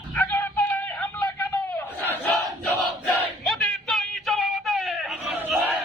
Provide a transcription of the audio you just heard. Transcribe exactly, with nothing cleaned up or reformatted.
আগরতলায় হামলা কেন? মোদি, তুই জবাব দে।